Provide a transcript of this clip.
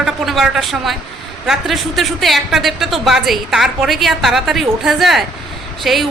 11টা 11:45টার সময়। রাত্রে শুতে শুতে 1টা 1:30 তো বাজেই, তারপরে কি আর তাড়াতাড়ি ওঠা যায়? সেই।